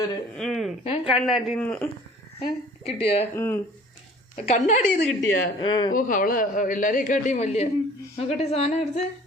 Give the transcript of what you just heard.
കണ്ണാടി. കിട്ടിയാ? കണ്ണാടി ഇത് കിട്ടിയാ? ഓ, അവള് എല്ലാരെക്കാട്ടിയും വലിയ. നോക്കട്ടെ, സാധനം എടുത്ത്.